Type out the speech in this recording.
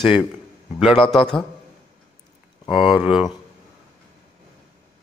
से ब्लड आता था और।